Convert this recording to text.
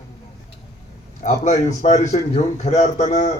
आपलं इन्स्पायरेशन घेऊन खऱ्या अर्थानं.